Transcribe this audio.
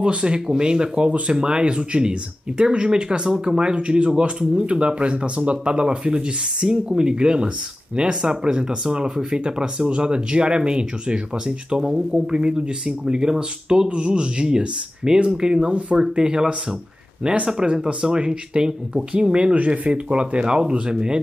Você recomenda, qual você mais utiliza? Em termos de medicação, o que eu mais utilizo, eu gosto muito da apresentação da tadalafila de 5 mg. Nessa apresentação ela foi feita para ser usada diariamente, ou seja, o paciente toma um comprimido de 5 mg todos os dias, mesmo que ele não for ter relação. Nessa apresentação a gente tem um pouquinho menos de efeito colateral dos remédios.